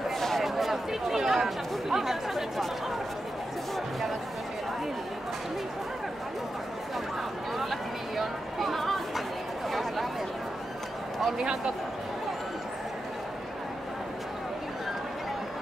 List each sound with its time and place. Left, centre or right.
0.4 s chatter: centre
7.5 s chatter: centre
9.7 s a sound: centre
11.3 s speech: centre